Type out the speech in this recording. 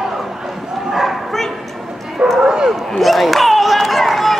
Nice. Oh, that was close.